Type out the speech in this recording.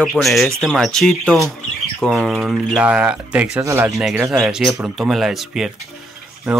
Voy a poner este machito con la Texas a las negras a ver si de pronto me la despierto. Me